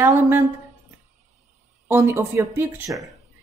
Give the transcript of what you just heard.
element of your picture.